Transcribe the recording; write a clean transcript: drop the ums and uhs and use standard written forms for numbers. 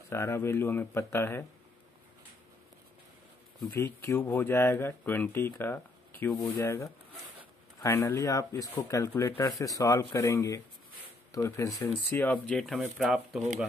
सारा वैल्यू हमें पता है। V cube हो जाएगा, 20 का क्यूब हो जाएगा। फाइनली आप इसको कैलकुलेटर से सॉल्व करेंगे तो efficiency of jet हमें प्राप्त होगा।